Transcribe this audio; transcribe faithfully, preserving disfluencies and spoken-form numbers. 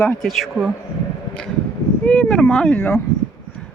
Платячко. І нормально.